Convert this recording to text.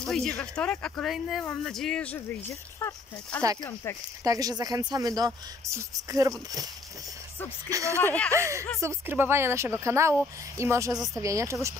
Wyjdzie we wtorek, a kolejny mam nadzieję, że wyjdzie w czwartek albo piątek. Także zachęcamy do subskrybowania naszego kanału i może zostawienia czegoś.